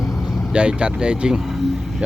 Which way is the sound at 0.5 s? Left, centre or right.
Centre.